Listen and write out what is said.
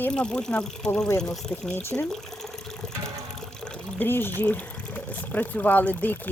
І, мабуть, наполовину з технічним. Дріжджі спрацювали дикі.